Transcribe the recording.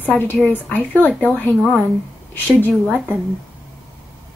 Sagittarius, I feel like they'll hang on should you let them.